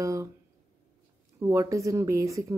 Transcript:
What is in basic.